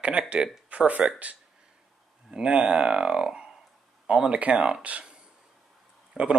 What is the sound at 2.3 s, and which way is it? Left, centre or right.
Speech, centre.